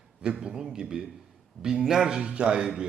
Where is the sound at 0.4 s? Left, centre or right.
Centre.